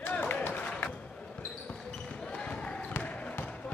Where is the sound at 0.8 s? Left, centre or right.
Left.